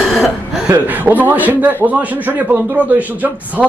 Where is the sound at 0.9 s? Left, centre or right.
Right.